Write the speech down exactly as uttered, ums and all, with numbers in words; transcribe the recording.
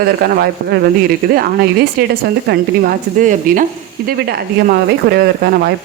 குறைவதற்கான வாய்ப்புகள் வந்து இருக்குது. ஆனால் இதே ஸ்டேட்டஸ் வந்து கண்டினியூ ஆச்சுது அப்படின்னா இதை விட அதிகமாகவே குறைவதற்கான வாய்ப்பு.